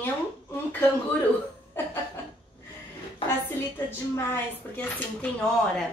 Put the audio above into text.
Um canguru. Facilita demais, porque assim, tem hora.